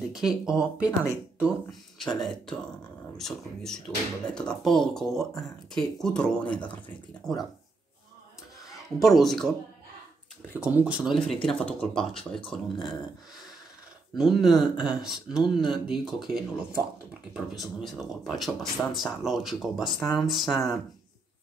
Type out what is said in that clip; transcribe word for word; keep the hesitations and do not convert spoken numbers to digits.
Che ho appena letto, cioè letto, ho visto alcuni video su YouTube, ho letto da poco eh, che Cutrone è andato alla Fiorentina. Ora, un po' rosico, perché comunque secondo me la Fiorentina ha fatto un colpaccio, ecco, non, non, eh, non dico che non l'ho fatto, perché proprio secondo me è stato un colpaccio abbastanza logico, abbastanza.